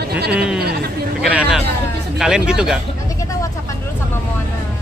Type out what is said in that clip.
Pikiran anak. Kalian gitu gak? Nanti kita WhatsAppan dulu sama Moana.